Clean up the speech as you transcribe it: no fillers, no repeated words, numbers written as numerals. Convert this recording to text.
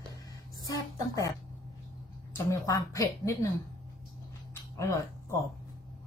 แซ่บตั้งแต่ จะมีความเผ็ดนิดนึง อร่อยกรอบ